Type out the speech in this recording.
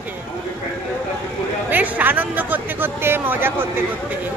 বেশ আনন্দ করতে করতে, মজা করতে করতে।